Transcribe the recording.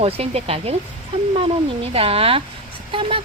5cm 가격은 3만원입니다. 스타마.